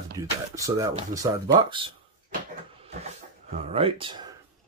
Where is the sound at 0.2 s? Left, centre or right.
Centre.